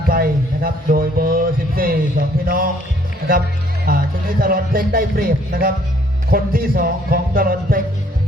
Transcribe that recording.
ไปนะครับ โดยเบอร์ 14สองพี่น้องนะครับ ช่วงนี้ตลอดเป็กได้เปรียบนะครับ คนที่สองของตลอดเป็ก